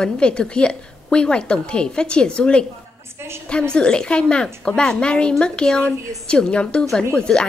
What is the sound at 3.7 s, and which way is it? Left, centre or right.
A woman's voice, centre.